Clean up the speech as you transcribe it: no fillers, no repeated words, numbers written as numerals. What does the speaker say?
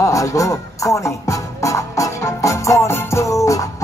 아, 이거. 20, 22.